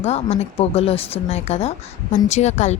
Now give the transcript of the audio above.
మనకి పొగలు వస్తున్నాయి కదా, మంచిగా కలిపి.